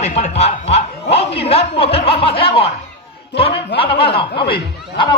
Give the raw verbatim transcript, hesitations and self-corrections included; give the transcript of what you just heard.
Para, para, para. Olha o que Neto Monteiro vai fazer agora. Tô... Nada agora não, calma aí. Nada.